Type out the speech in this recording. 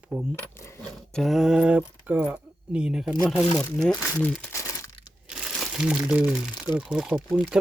ผม ครับก็นี่นะครับเนาะทั้งหมดนะนี่ ทั้งหมดเลยก็ขอขอบคุณครับ